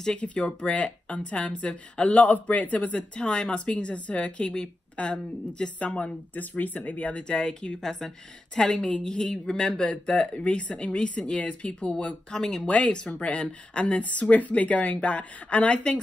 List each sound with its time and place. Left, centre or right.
0.2 s speech: left
3.0 s speech: left
6.3 s speech: left
7.2 s speech: left
7.8 s speech: centre
9.3 s speech: centre
9.8 s speech: left
12.3 s speech: centre
12.6 s speech: left